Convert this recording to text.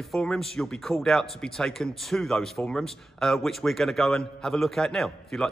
Form rooms, you'll be called out to be taken to those form rooms, which we're going to go and have a look at now. If you'd like.